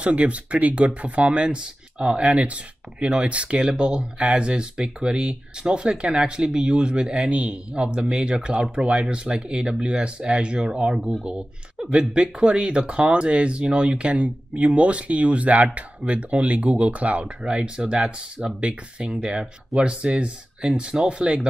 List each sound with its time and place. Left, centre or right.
0.0 s speech: right
7.2 s speech: right
7.7 s speech: right
11.9 s speech: right